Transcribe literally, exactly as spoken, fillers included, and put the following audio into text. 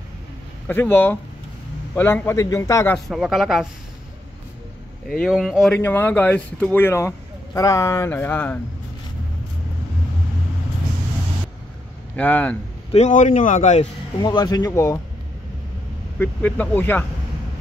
Kasi po, walang patid yung tagas, napakalakas. Eh, yung o-ring niya mga guys, ito po yun oh. Taran, ayan. Yan. Ito yung o-ring niya mga guys. Kung mapansin nyo po, pit-pit na po siya.